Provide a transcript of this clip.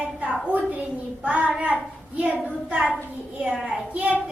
Это утренний парад, едут танки и ракеты.